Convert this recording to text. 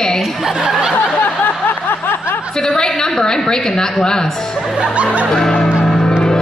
For the right number, I'm breaking that glass.